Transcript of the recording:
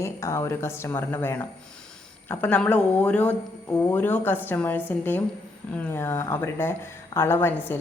ആ ഒരു കസ്റ്റമറിന് വേണം. അപ്പം നമ്മൾ ഓരോ ഓരോ കസ്റ്റമേഴ്സിന്റെയും അവരുടെ അളവനുസരിച്ച്.